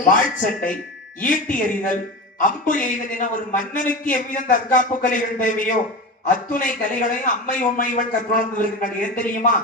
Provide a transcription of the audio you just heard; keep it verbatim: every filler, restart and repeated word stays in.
வாழ்ச்சண்டை, ஈட்டி எறிதல், அம்பு எய்தல் என ஒரு மன்னனுக்கு எவ்விதம் தற்காப்பு கலைகள் தேவையோ அத்துணை கலைகளையும் அம்மை உமையவள் கற்றுணர்ந்து வருகின்றனர். ஏன் தெரியுமா?